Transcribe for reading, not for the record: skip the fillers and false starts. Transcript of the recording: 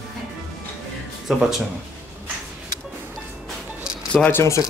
Zobaczymy. Słuchajcie, muszę